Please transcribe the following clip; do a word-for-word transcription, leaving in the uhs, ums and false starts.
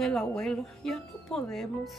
El abuelo, ya no podemos.